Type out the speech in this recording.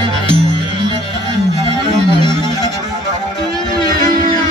(no speech)